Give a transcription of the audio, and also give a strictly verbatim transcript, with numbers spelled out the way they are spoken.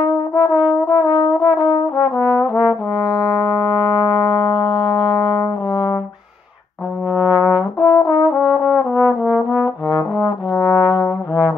(no speech)